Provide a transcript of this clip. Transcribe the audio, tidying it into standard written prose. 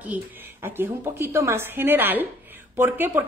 Aquí es un poquito más general. ¿Por qué? Porque